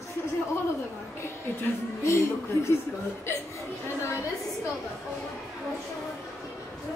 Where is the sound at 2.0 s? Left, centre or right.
Left.